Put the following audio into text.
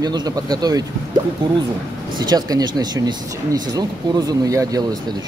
Мне нужно подготовить кукурузу. Сейчас, конечно, еще не сезон кукурузы, но я делаю следующее.